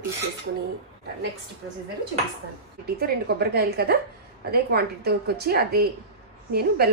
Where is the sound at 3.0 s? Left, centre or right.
Right.